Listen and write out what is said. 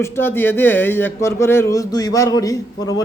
রুজটা দিয়ে দেই, এক কর করে রুজ দুইবার করি। পরবর্তী।